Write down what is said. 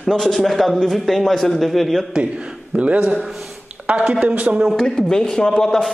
Não sei se o Mercado Livre tem, mas ele deveria ter, beleza? Aqui temos também o ClickBank, que é uma plataforma